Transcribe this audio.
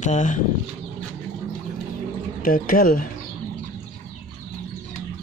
Gagal.